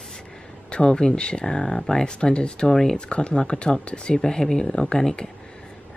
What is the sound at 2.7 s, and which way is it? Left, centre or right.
Speech, centre.